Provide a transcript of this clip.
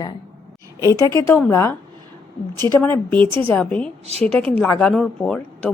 এটাকে তোমরা যেটা মানে বেঁচে যাবে সেটা কিন্তু লাগানোর পর।